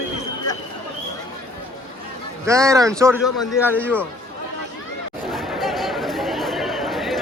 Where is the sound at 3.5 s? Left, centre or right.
Centre.